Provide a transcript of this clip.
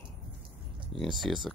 You can see it's a